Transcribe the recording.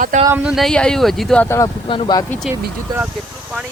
આ તળાવનું નહીં આવ્યું હજી તો, આ તળાવ ફૂટવાનું બાકી છે. બીજું તળાવ કેટલું પાણી.